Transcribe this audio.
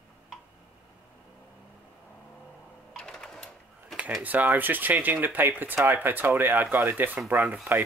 Okay, so I was just changing the paper type. I told it I'd got a different brand of paper.